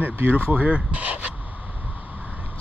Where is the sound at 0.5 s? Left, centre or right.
Right.